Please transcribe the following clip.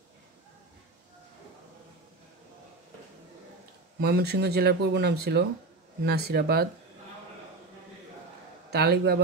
ময়মনসিংহ জেলার পূর্ব নাম ছিল নাসিরাবাদ। তালিবাবাদ।